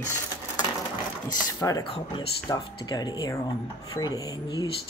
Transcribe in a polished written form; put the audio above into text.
This photocopier stuff to go to air on free-to-air news.